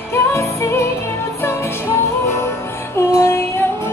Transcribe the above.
假使要爭取，唯有。